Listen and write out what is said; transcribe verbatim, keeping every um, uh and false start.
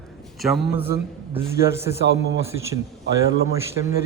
Camımızın rüzgar sesi almaması için ayarlama işlemleri.